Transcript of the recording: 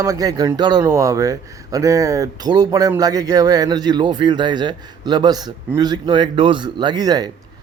ક્યાંય કંટાળો ન આવે અને થોડું પણ એમ લાગે કે હવે એનર્જી લો ફીલ થાય છે, એટલે બસ મ્યુઝિકનો એક ડોઝ લાગી જાય.